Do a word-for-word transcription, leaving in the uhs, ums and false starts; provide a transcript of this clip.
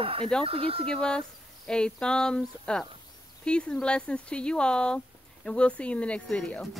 And don't forget to give us a thumbs up. Peace and blessings to you all, and we'll see you in the next video.